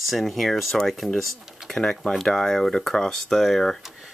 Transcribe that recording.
In here so I can just connect my diode across there.